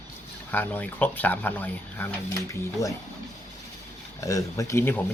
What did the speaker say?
ฮานอยครบ3ฮานอยฮานอย VIP ด้วย เออ เมื่อกี้นี่ผม